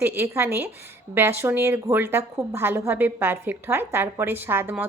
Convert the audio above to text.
এখানে বেসনের ঘোলটা খুব ভালোভাবে পারফেক্ট হয়। তারপরে স্বাদ মতো।